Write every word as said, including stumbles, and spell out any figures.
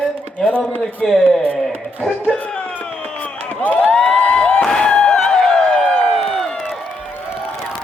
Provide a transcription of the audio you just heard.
여러분들께 큰.